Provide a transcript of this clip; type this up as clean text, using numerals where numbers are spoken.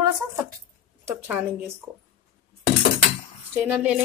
थोड़ा सा, तब छानेंगे इसको। स्ट्रेनर ले लेंगे।